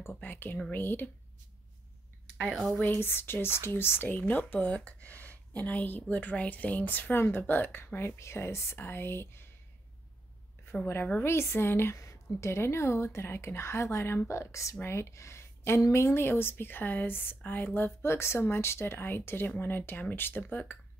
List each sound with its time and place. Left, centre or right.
0.0 s speech: left
2.4 s speech: centre
2.8 s a woman's voice: left
8.7 s speech: left
11.1 s a woman's voice: left
12.0 s a woman's voice: left